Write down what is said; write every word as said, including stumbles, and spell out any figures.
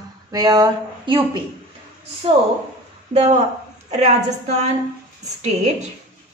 Where? U P. So the Rajasthan state.